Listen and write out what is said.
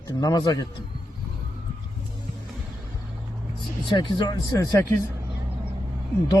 Namaza gittim. 8.